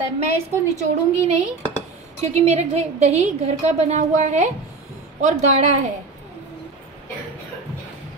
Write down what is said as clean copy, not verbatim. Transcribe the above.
मैं इसको निचोड़ूंगी नहीं क्योंकि मेरा दही घर का बना हुआ है और गाढ़ा है।